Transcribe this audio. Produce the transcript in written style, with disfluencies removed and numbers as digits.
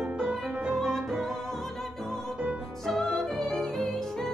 Ein paar Dollarnoten, so wie ich.